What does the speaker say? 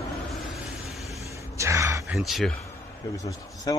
자, 벤츠 여기서 생활.